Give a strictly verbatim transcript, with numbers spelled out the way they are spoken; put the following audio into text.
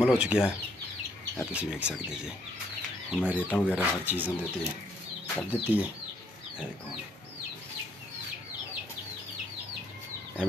हो चुका है, तुम वेख सकते जी। हुण मैं रेता वगैरह हर चीज़ उहदे उत्ते कर दित्ती है। एह् वेखो।